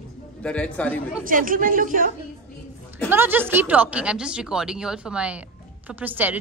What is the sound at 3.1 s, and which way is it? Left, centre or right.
A woman's voice, centre.